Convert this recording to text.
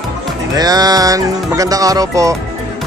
Ayan, magandang araw po.